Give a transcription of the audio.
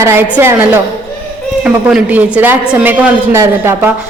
ഞായറാഴ്ചയാണല്ലോ. അപ്പൊ പൊന്നുട്ടി ചേച്ചിയുടെ അച്ഛമ്മയൊക്കെ വന്നിട്ടുണ്ടായിരുന്നു കേട്ടോ. അപ്പൊ